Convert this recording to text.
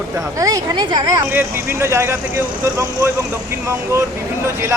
করতে হবে। দাদা, এখানে যারা বিভিন্ন জায়গা থেকে উত্তরবঙ্গ এবং দক্ষিণবঙ্গর বিভিন্ন জেলা।